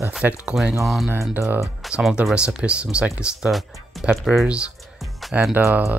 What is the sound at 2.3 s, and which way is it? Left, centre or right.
Speech, centre.